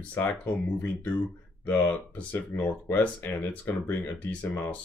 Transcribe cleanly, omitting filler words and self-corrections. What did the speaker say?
Cyclone moving through the Pacific Northwest, and it's going to bring a decent amount of